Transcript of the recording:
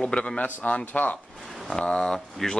Little bit of a mess on top. Usually.